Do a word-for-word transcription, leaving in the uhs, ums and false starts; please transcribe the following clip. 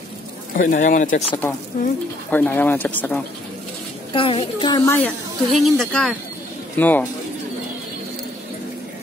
Hoi na yamana check saka. Hoi na yamana check saka. Car, car Maya, to hang in the car. No.